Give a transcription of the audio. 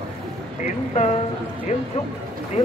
Tiếng tơ, tiếng trúc, tiếng.